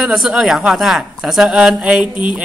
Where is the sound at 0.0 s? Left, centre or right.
Centre.